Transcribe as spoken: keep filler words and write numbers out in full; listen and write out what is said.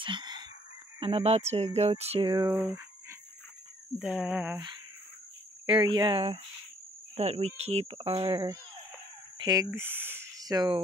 I'm about to go to the area that we keep our pigs. So.